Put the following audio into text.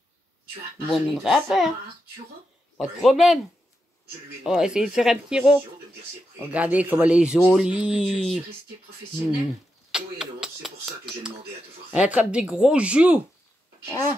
Bon, on devrait faire. Pas de problème. On va essayer de faire un petit rot. Regardez comme elle est jolie. Elle attrape des gros joues. Hein?